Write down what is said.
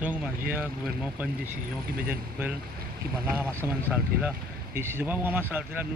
Donk, kouma dir, gouvernman pran enn desizion ki met enn poubel, ki bann la ramas sa bann salte la. E si zot pa pou ramas salte la, nou